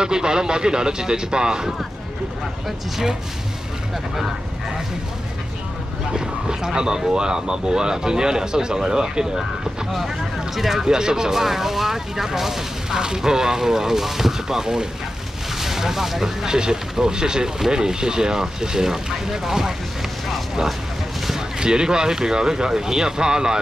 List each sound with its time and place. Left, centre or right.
0.0 s speech: centre
6.1 s speech: centre
9.9 s speech: centre
21.5 s speech: centre